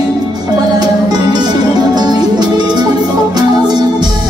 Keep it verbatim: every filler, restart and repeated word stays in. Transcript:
Well, I love you shouldn't believe me. twenty-four hours in a day.